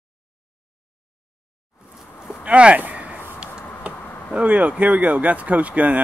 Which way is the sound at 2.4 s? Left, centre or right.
Right.